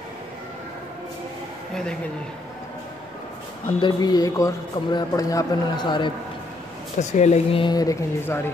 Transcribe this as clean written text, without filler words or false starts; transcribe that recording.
ये देखें जी, अंदर भी एक और कमरा पड़ा, यहाँ पे उन्होंने सारे तस्वीरें लगी हैं। ये देखें जी सारी।